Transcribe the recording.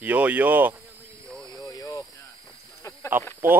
Yo, yo. Yo, yo, yo. Apo?